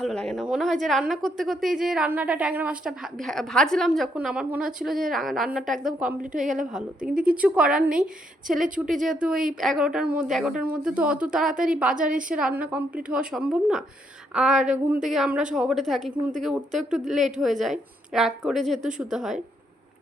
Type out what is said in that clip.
ভালো লাগে না। মনে হয় যে রান্না করতে করতে এই যে রান্নাটা ট্যাংরা মাছটা ভাজলাম যখন, আমার মনে হচ্ছিলো যে রান্নাটা একদম কমপ্লিট হয়ে গেলে ভালো, কিন্তু কিছু করার নেই। ছেলে ছুটি যেহেতু ওই 11টার মধ্যে তো অত তাড়াতাড়ি বাজার এসে রান্না কমপ্লিট হওয়া সম্ভব না। আর ঘুম থেকে আমরা শহরে থাকি, ঘুম থেকে উঠতে একটু লেট হয়ে যায়, রাত করে যেহেতু শুতে হয়।